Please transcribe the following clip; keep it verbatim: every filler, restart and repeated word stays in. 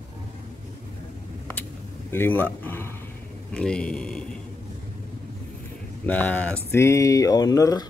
Lima. Nih. Nah, si owner.